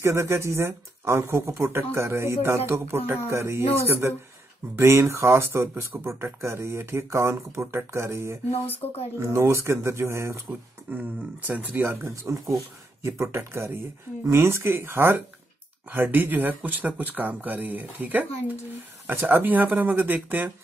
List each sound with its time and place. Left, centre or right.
0.0 s speech: right
10.9 s speech: right
11.8 s speech: right
12.2 s speech: right
13.0 s speech: right